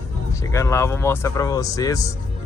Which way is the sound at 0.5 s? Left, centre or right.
Centre.